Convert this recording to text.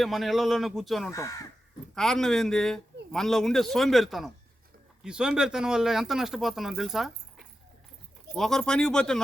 మన ఇళ్లలోనే కూర్చొని ఉంటాం. కారణం ఏంది? మనలో ఉండే సోంబేరితనం. ఈ సోంబేరితనం వల్ల ఎంత నష్టపోతున్నాం తెలుసా? ఒకరు పనికి పోతే.